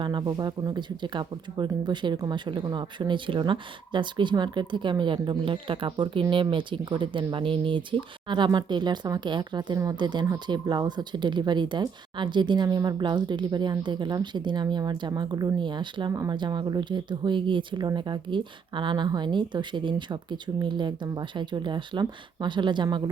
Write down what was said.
বানাবো বা কোনো কিছু যে কাপড় চোপড় কিনবো সেরকম আসলে কোনো অপশনই ছিল না। জাস্ট কৃষি মার্কেট থেকে আমি র্যান্ডমলি একটা কাপড় কিনে ম্যাচিং করে দেন বানিয়ে নিয়েছি। আর আমার টেলার্স আমাকে এক রাতের মধ্যে দেন হচ্ছে ব্লাউজ হচ্ছে ডেলিভারি দেয়। আর যেদিন আমি আমার ব্লাউজ ডেলিভারি আনতে গেলাম সেদিন আমি আমার জামাগুলো নিয়ে আসলাম। আমার জামাগুলো যেহেতু হয়ে গিয়েছিল অনেক আগেই, আর আনা হয়নি, তো সেদিন সব কিছু মিলে একদম বাসায় চলে আসলাম। মাশাআল্লাহ জামাগুলো।